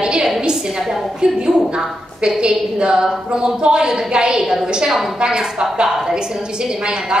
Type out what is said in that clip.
Galileo e Ulisse ne abbiamo più di una, perché il promontorio di Gaeta, dove c'è la montagna spaccata, che se non ci siete mai andati